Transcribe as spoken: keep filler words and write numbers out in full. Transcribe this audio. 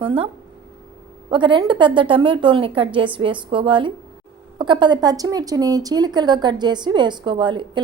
ఒక రెండు పెద్ద టమాటోల్ని కట్ చేసి వేసుకోవాలి. ఒక పది పచ్చిమిర్చిని చీలికలుగా కట్ చేసి వేసుకోవాలి.